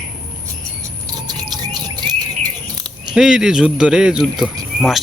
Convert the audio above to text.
এই রে যুদ্ধ রে যুদ্ধ। মাছ।